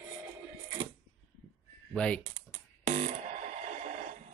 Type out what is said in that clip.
Baik.